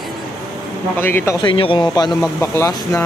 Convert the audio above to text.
Makikita ko sa inyo kung paano magbaklas.